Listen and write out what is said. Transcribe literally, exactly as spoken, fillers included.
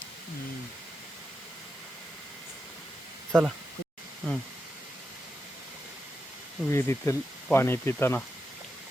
चला. हम्म. विहिरीतील पाणी पिताना.